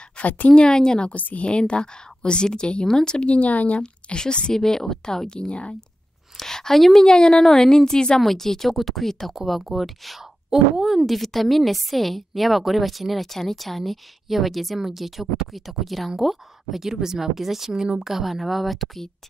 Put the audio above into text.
Fata inyanya, ntabwo zihenda, uzirye. Uyu munsi urya inyanya, ejo usibe, ubutaha urya inyanya. Hanyuma inyanya nanone ni nziza mu gihe cyo gutwita ku bagore. Ubundi vitamine C niyo abagore bakenera cyane cyane iyo bageze mu gihe cyo gutwita kugira ngo bagire ubuzima bwiza kimwe n'ubw'abana baba batwite.